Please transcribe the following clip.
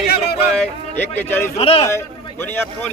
रुपये, 41 रुपये, कोणी 51.